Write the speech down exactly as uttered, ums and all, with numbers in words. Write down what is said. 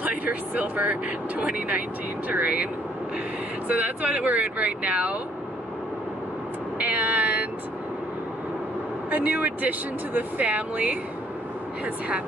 Lighter silver twenty nineteen Terrain. So that's what we're in right now. And a new addition to the family has happened.